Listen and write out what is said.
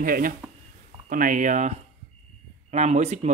Hệ nhá. Con này lam mới xích.